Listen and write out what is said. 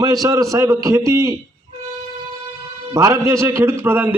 સમયસર સાહેબ ખેતી, ભારત દેશ એ ખેડૂત પ્રધાન.